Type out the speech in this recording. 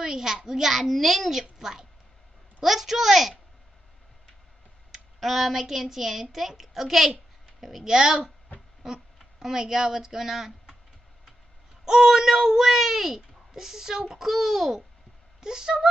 We have? We got Ninja Fight. Let's try it. I can't see anything. Okay, here we go. Oh my god, what's going on? Oh, no way! This is so cool. This is so